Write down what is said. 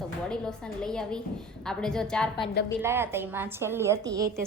તો body lotion લઈ આવી. આપણે જો 4-5 ડબ્બી લાયા હતા, એમાં છેલ્લી હતી એ તે.